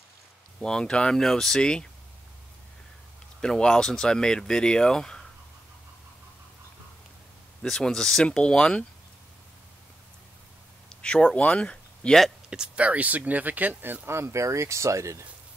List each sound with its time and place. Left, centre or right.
0.6 s speech: centre
3.3 s speech: centre
7.6 s speech: centre
11.0 s speech: centre
12.4 s speech: centre; by 15.2 s right